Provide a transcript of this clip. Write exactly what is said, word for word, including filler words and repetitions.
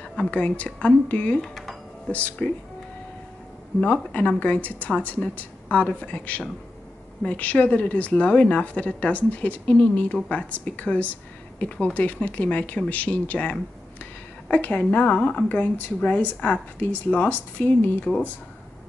I'm going to undo the screw knob and I'm going to tighten it out of action. Make sure that it is low enough that it doesn't hit any needle butts, because it will definitely make your machine jam. Okay, now I'm going to raise up these last few needles.